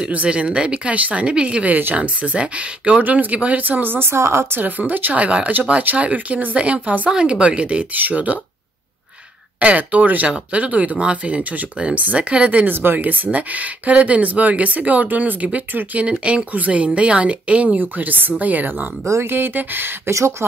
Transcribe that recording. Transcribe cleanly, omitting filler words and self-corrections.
Üzerinde birkaç tane bilgi vereceğim size. Gördüğünüz gibi haritamızın sağ alt tarafında çay var. Acaba çay ülkemizde en fazla hangi bölgede yetişiyordu? Evet, doğru cevapları duydum. Aferin çocuklarım size. Karadeniz bölgesinde. Karadeniz bölgesi gördüğünüz gibi Türkiye'nin en kuzeyinde, yani en yukarısında yer alan bölgeydi ve çok fazla